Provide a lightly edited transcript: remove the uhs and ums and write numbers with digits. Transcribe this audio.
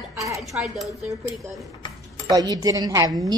I had tried those. They were pretty good. But you didn't have